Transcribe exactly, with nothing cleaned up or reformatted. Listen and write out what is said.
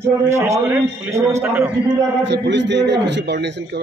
বিশেষ করে পুলিশ ব্যবস্থা করা হবে। স্যার, পুলিশ থেকে কিছু বাউন্ডেশন।